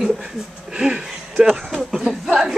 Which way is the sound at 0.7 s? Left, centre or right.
Centre.